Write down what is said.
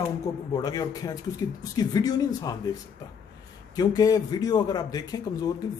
उनको बोड़ा गया और खींच के उसकी वीडियो नहीं इंसान देख सकता, क्योंकि वीडियो अगर आप देखें कमज़ोर दिल।